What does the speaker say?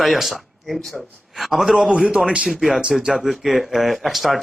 তাই আশা। আমাদের অবহেলিত অনেক শিল্পী আছে যাদেরকে এক্সট্রা।